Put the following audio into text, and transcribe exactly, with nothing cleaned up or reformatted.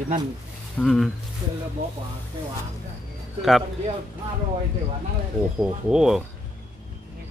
นั่น อืม เราบอกว่าแต่ว่า ครับ เดียวห้าร้อยแต่ว่านั่นแหละ โอ้โหโห